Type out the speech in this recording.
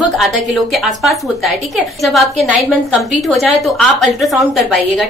आधा किलो के आसपास होता है, ठीक है। जब आपके 9 मंथ कंप्लीट हो जाए तो आप अल्ट्रासाउंड करवाइएगा।